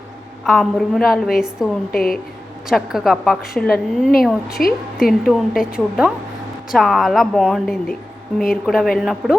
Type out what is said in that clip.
ఆ మురుమురాలు వేస్తూ ఉంటే చక్కగా పక్షులన్నీ వచ్చి తింటూ ఉంటే చూడడం చాలా బాగుండింది. మీరు కూడా వెళ్ళినప్పుడు.